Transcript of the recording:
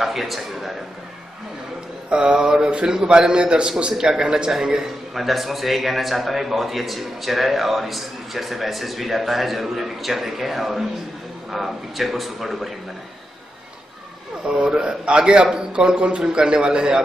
काफ़ी अच्छा किरदार है उनका। और फिल्म के बारे में दर्शकों से क्या कहना चाहेंगे? मैं दर्शकों से यही कहना चाहता हूँ, एक बहुत ही अच्छी पिक्चर है और इस पिक्चर से मैसेज भी जाता है। ज़रूर ये पिक्चर देखें और पिक्चर को super duper hit बनाएं। और आगे आप कौन कौन फिल्म करने वाले हैं आप?